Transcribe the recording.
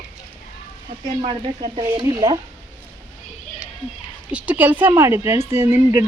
ಮತ್ತೇನು ಮಾಡಬೇಕಂತ ಏನಿಲ್ಲ. ಇಷ್ಟು ಕೆಲಸ ಮಾಡಿ ಫ್ರೆಂಡ್ಸ್, ನಿಮ್ಮ ಗಿಡ.